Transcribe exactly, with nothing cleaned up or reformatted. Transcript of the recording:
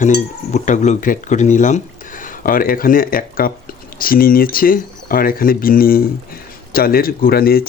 এখানে ভুট্টাগুলো গ্রেট করে নিলাম। আর এখানে এক কাপ চিনি নিয়েছি, আর এখানে বিনি চালের গুঁড়া নিয়েছি।